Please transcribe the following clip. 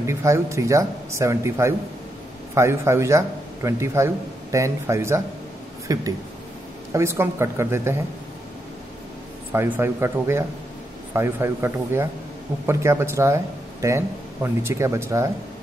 25 3 जा 75, 5 5 जा 25, 10 5 जा 50। अब इसको हम कट कर देते हैं। 5 5 कट हो गया, 5 5 कट हो गया, ऊपर क्या बच रहा है 10 और नीचे क्या बच रहा है?